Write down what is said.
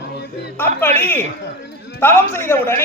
அப்படி தவம் செய்த உடனே.